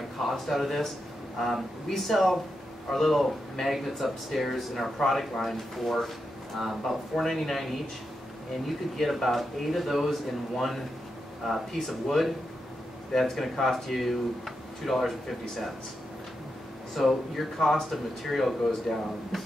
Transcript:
Cost out of this. We sell our little magnets upstairs in our product line for about $4.99 each, and you could get about 8 of those in one piece of wood. That's going to cost you $2.50. So your cost of material goes down.